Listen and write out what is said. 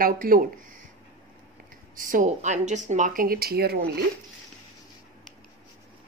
Out load. So I'm just marking it here only.